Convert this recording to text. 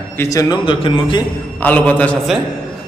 Kitchen room দক্ষিণমুখী, আলো বাতাস আছে।